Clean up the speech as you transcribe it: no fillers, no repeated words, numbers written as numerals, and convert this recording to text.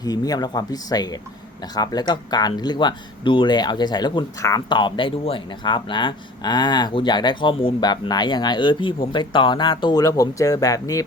พรีเมียมและความพิเศษนะครับ แล้วก็การที่เรียกว่าดูแลเอาใจใส่แล้วคุณถามตอบได้ด้วยนะครับนะ คุณอยากได้ข้อมูลแบบไหนยังไงเออพี่ผมไปต่อหน้าตู้แล้วผมเจอแบบนี้